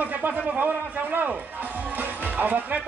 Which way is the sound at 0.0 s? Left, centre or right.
Right.